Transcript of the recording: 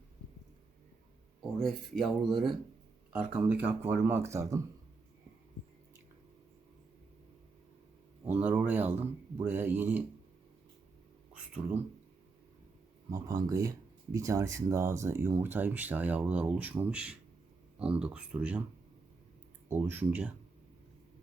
O ref yavruları arkamdaki akvaryuma aktardım. Onları oraya aldım. Buraya yeni kusturdum mapangayı. Bir tanesinin de ağzı yumurtaymış, daha yavrular oluşmamış. Onu da kusturacağım. Oluşunca.